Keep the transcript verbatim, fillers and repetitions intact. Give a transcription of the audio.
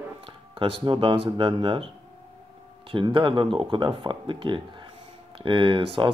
Kasino dans edenler kendi aralarında o kadar farklı ki e, sağ.